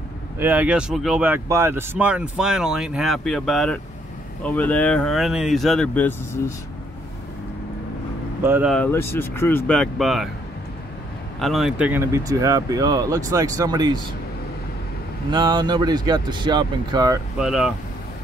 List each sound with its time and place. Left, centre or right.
0.4 s speech: centre
8.4 s speech: centre
8.7 s speech: centre
11.3 s speech: centre
15.3 s speech: centre
17.4 s speech: centre